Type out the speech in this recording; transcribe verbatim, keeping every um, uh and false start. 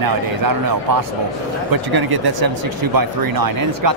Nowadays, I don't know, possible. But you're gonna get that seven six two by three nine, and it's got